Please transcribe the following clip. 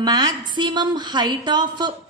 Maximum height of